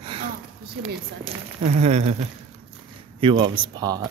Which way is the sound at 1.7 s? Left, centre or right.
Right.